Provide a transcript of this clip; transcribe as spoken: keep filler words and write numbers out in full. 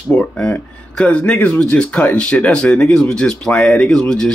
Sport, man. Cause niggas was just cutting shit. That's it. Niggas was just playing. Niggas was just.